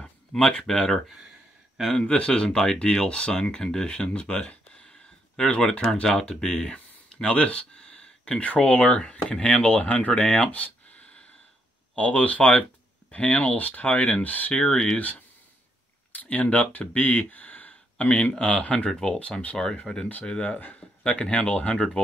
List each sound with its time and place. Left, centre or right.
0.3 s speech: centre
2.0 s speech: left
5.6 s speech: centre
9.7 s speech: left
10.5 s a sound: left
12.0 s speech: left
14.5 s speech: left
15.0 s speech: left
19.5 s speech: centre
20.5 s speech: left
21.0 s speech: left